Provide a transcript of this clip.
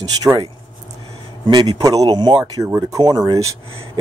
And straight. Maybe put a little mark here where the corner is.